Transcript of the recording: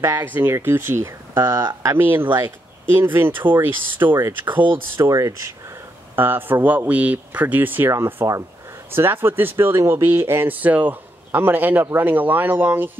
Bags in your Gucci. I mean like inventory storage, cold storage for what we produce here on the farm. So that's what this building will be, and so I'm gonna end up running a line along.